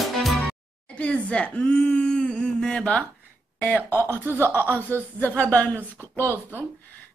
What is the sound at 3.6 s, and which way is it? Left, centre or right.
Speech, left.